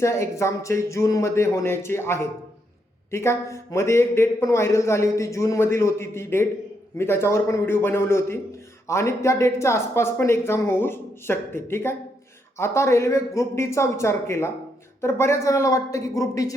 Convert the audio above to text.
एक्झामचे जूनमध्ये होण्याचे आहेत. ठीक आहे. मध्ये एक डेट पण व्हायरल झाली होती, जूनमधील होती ती डेट. मी त्याच्यावर पण व्हिडिओ बनवली होती आणि त्या डेटच्या आसपास पण एक्झाम होऊ शकते. ठीक आहे. आता रेल्वे ग्रुप डीचा विचार केला तर बऱ्याच जणांना वाटतं की ग्रुप डीची.